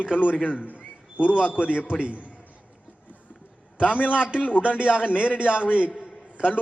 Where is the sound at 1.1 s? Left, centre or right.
Right.